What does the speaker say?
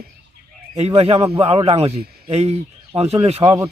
এই বয়সে আমাকে আরও ডাং হয়েছে এই অঞ্চলের সভাপতি।